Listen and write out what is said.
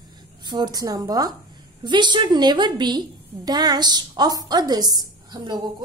Fourth number, we should never be dash of others. हम लोगों को।